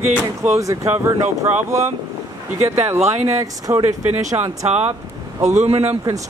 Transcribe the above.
Gate and close the cover, no problem. You get that Linex coated finish on top, aluminum construction.